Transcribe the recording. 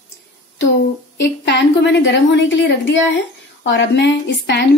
तो एक पैन को मैंने गर्म होने के लिए रख दिया है और अब मैं इस पैन